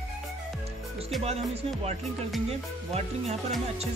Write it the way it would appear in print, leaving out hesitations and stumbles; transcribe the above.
उसके बाद हम इसमें वाटरिंग कर देंगे। वाटरिंग यहाँ पर हमें अच्छे